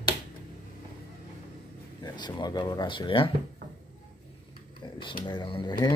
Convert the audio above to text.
Ya, semoga berhasil ya. Bismillahirrahmanirrahim.